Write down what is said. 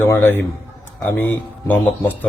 রহিম। আমি মোহাম্মদ মোস্তফা।